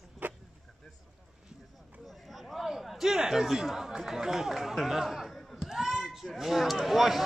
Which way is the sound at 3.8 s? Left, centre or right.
Centre.